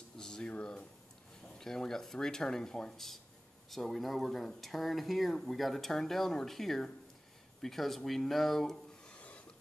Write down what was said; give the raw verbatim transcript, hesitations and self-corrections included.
Zero. Okay, and we got three turning points. So we know we're gonna turn here. We gotta turn downward here because we know